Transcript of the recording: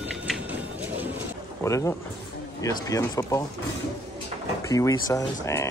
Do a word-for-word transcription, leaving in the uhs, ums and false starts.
What is it? E S P N football? Pee-wee size? Eh.